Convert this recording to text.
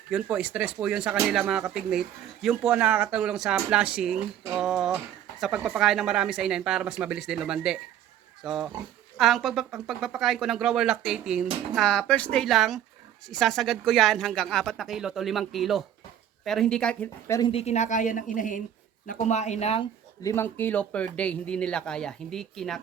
Yun po, stress po yun sa kanila, mga kapigmate. Yun po ang nakakatulong sa flushing o sa pagpapakain ng marami sa inahin para mas mabilis din lumandi. So, ang pagpapakain ko ng grower lactating, first day lang, isasagad ko yan hanggang 4 na kilo to 5 kilo. Pero hindi kinakaya ng inahin na kumain ng 5 kilo per day. Hindi nila kaya. Hindi.